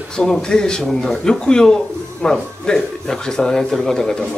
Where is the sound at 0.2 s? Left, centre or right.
Centre.